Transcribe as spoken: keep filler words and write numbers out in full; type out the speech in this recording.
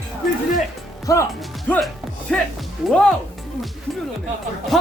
준비, 하나, 둘, 셋, 와우! 두 명 나왔네.